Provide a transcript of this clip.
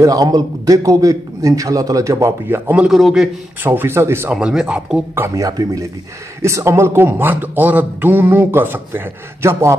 मेरा अमल देखोगे इंशाअल्लाह ताला जब आप यह अमल करोगे 100% इस अमल में आपको कामयाबी मिलेगी। इस अमल को मर्द औरत दोनों कर सकते हैं। जब आप